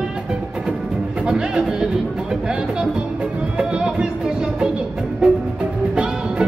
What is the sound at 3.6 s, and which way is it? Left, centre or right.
Music, centre.